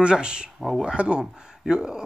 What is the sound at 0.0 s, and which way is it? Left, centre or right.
Speech, centre.